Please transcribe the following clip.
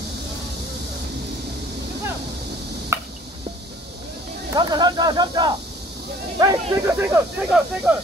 잡자, 잡자, 잡자. 에이, 세이크, 세이크, 세이크, 세이크.